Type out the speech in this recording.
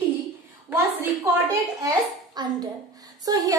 Was recorded as under. So here